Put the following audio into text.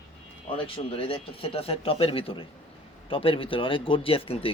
অনেক সুন্দর। এই যে একটা সেট আছে টপের ভিতরে, টপের ভিতরে অনেক গর্জিয়াস কিন্তু।